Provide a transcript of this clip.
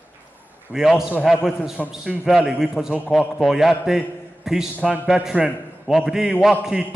We also have with us from Sioux Valley, Wipazokoak Boyate, peacetime veteran, Wabdi Waki.